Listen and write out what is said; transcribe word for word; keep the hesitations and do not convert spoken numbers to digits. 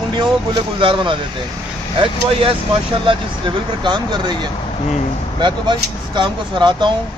कुंडियों को गुले गुलजार बना देते हैं। H Y S माशाल्लाह जिस लेवल पर काम कर रही है, मैं तो भाई इस काम को सराहता हूँ।